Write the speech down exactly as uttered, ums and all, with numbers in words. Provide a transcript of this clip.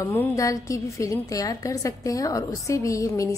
मूंग दाल की भी फीलिंग तैयार कर सकते हैं और उससे भी ये मिनी।